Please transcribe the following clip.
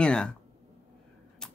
You know.